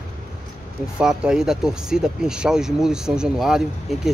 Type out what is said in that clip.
Um fato aí da torcida pinchar os muros de São Januário em que.